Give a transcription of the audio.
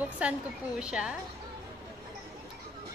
Buksan ko po siya.